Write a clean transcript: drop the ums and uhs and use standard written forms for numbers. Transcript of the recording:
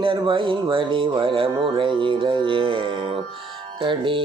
வயில் வலி வலமுறை இறையே. கடி.